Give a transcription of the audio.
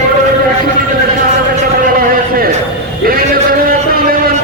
61 জনের শাহাদাতের কথা বলা হয়েছে। বিভিন্ন গণমাধ্যম।